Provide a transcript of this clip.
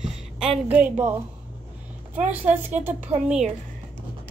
and Great Ball. First, let's get the Premier.